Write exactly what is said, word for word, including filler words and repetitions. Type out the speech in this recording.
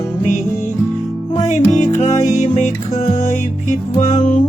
นี้ ไม่มีใครไม่เคยผิดหวัง